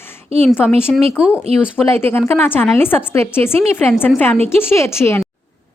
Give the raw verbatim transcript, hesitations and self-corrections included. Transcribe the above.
ఈ ఇన్ఫర్మేషన్ మీకు యూస్ఫుల్ అయితే కనుక నా ఛానల్ని సబ్స్క్రైబ్ చేసి మీ ఫ్రెండ్స్ అండ్ ఫ్యామిలీకి షేర్ చేయండి.